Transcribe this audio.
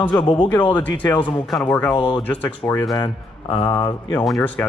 Sounds good. Well, we'll get all the details and we'll kind of work out all the logistics for you then, on your schedule.